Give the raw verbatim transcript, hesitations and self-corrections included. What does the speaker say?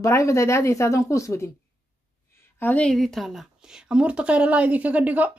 Private aad aadaysa adoon kuus wadin, aday idii taallaa. Amuurta kheyr Allah idinkaga dhigo.